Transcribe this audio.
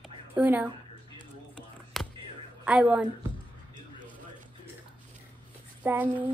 Uno. I won. That means.